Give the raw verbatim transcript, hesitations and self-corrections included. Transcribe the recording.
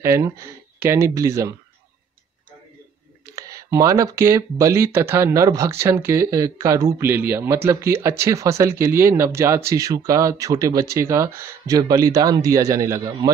And cannibalism. मानव के बलि तथा नरभक्षण के का रूप ले लिया, मतलब कि अच्छे फसल के लिए नवजात शिशु का, छोटे बच्चे का जो बलिदान दिया जाने लगा।